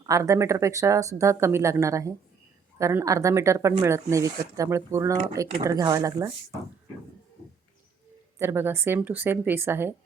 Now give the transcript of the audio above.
अर्धा मीटरपेक्षा सुद्धा कमी लागणार आहे, कारण अर्धा मीटर पण मिळत नाही विकत, त्यामुळे पूर्ण 1 मीटर घ्यावा लागला. तर बघा, same to same piece आहे.